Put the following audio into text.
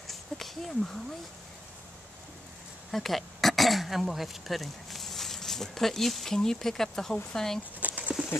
Look here, Molly. Okay, I'm gonna have to put him. Can you pick up the whole thing?